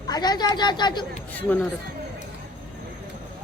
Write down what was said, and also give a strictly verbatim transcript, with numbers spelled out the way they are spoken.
Dushman.